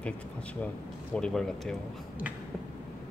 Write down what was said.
벡터 파츠가 오리발 같아요.